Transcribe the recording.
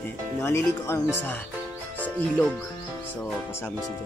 Maliligo kami sa ilog. So kasama si